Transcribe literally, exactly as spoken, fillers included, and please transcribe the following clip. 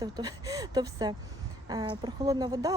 То, то все. Е, Прохолодна вода.